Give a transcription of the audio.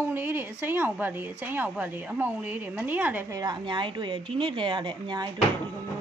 လေးတွေ အစိမ်းရောင်ဘက်လေး အစိမ်းရောင်ဘက်လေး အမှုံလေးတွေ မနေ့ကလည်းလှဲတာအများကြီးတွေ့တယ်၊ ဒီနေ့လှဲတာလည်းအများကြီးတွေ့တယ်။ ဒီလိုမျိုး။